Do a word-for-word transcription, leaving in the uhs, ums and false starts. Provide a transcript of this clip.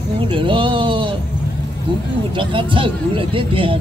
Cú được đó, cú cú cho các thơ cú là thế thì.